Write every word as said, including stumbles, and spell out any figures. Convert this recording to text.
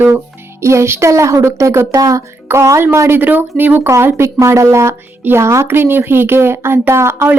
ಎಷ್ಟೆಲ್ಲ ಹುಡುಕ್ತೆ ಗೊತ್ತಾ? ಕಾಲ್ ಮಾಡಿದ್ರು ನೀವು ಕಾಲ್ ಪಿಕ್ ಮಾಡಲ್ಲ, ಯಾಕ್ರಿ ನೀವು ಹೀಗೆ ಅಂತ ಅವಳ.